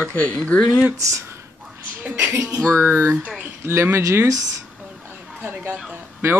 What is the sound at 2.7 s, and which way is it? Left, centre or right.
Speech, right.